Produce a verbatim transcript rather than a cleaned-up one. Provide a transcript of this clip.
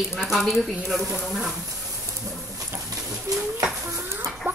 อีกนะครับนี่คือสิ่งที่เราทุกคนต้องทำ